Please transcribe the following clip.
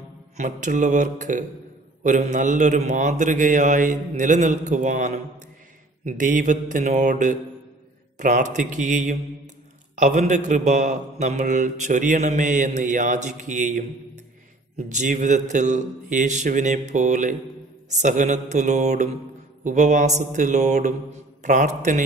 മറ്റുള്ളവർക്ക് ഒരു നല്ലൊരു മാതൃകയായി നിലനിൽക്കുവാനും ദൈവത്തിനോട് പ്രാർത്ഥിക്കുകയും അവന്റെ കൃപ നമ്മൾ ചൊരിയണമേ എന്ന് യാചിക്കുകയും ജീവിതത്തിൽ യേശുവിനെ പോലെ സഹനത്തിലോടും ഉപവാസത്തിലോടും പ്രാർത്ഥന.